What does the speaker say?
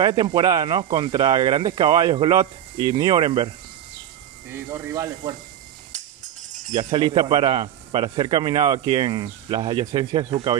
De temporada, ¿no? Contra grandes caballos, Glot y Nuremberg. Sí, dos rivales fuertes. Ya se lista para ser caminado aquí en las adyacencias de su caballo.